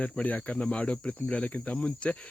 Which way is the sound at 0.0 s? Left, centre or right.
Left.